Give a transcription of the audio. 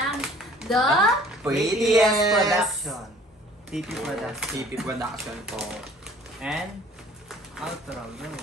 The Prettiest Production. TP Production. TP Production po. And outro. Go.